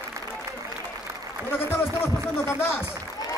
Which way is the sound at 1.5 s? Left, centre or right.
Left.